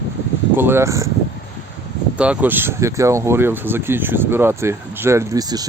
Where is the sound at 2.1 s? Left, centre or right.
Centre.